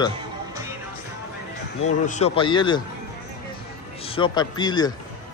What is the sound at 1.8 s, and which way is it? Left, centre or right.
Speech, left.